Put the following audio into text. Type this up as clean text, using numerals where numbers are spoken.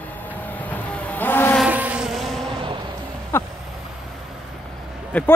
E poi.